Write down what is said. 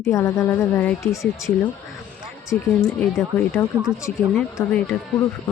আলাদা আলাদা ভ্যারাইটিসের ছিল চিকেন। এই দেখো, এটাও কিন্তু চিকেনের, তবে এটা পুরো।